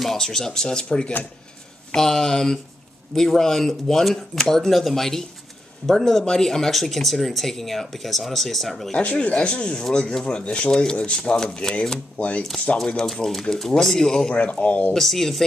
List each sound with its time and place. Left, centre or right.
0.0 s speech: centre
2.0 s speech: centre
9.0 s speech: left
12.2 s speech: left
12.7 s speech: centre
14.3 s speech: left
15.0 s speech: centre